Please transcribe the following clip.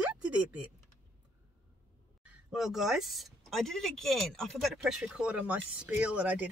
Well, guys, I did it again. I forgot to press record on my spiel that I did.